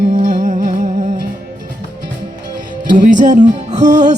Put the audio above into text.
তুমি জানো।